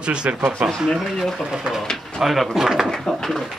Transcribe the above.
チューしてるパパ。しない方がいいよ、パパと。 I love パパ。